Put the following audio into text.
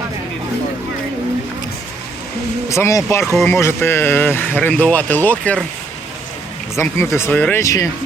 У самому парку ви можете орендувати locker, замкнути свої речі.